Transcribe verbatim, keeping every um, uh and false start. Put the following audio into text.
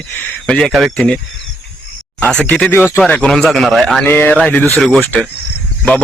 म्हणजे एका व्यक्तीने असं किती दिवस चोऱ्या करून जगणार आहे? आणि राहिली दुसरी गोष्ट बाबा.